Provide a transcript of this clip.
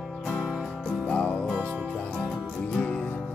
The boss will drive the wheel.